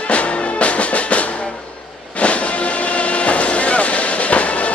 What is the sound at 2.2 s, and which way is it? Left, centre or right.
Vehicle, left.